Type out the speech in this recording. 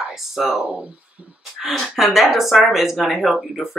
So that discernment is going to help you to